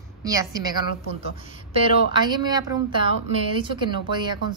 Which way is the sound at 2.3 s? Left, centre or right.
Centre.